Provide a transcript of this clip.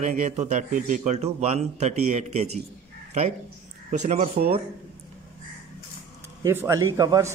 करेंगे तो that will be equal to 138 kg, right. Question number 4, if Ali covers